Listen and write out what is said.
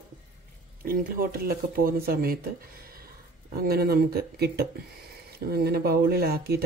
എനിക്ക് ഹോട്ടലിലൊക്കെ പോകുന്ന സമയത്ത് അങ്ങനെ നമുക്ക് കിട്ടും. അങ്ങനെ ബൗളിലാക്കിയിട്ട്.